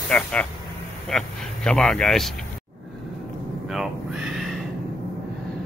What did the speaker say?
Come on, guys. No.